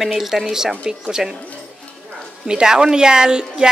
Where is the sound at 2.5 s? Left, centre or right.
Centre.